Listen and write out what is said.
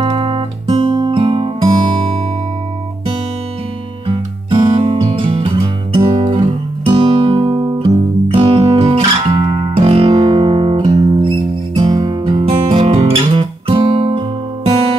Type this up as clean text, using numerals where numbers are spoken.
(no speech)